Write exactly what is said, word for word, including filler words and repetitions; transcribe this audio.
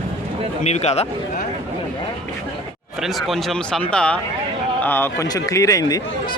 మీవి కాదా ఫ్రెండ్స్? కొంచెం సంత ఆ, కొంచెం క్లియర్ అయింది. సో.